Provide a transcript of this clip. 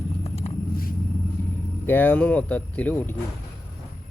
Cam മൊത്തത്തിൽ ഒടിഞ്ഞു.